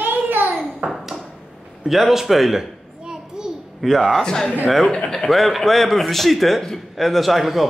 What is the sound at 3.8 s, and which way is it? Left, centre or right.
Speech, centre.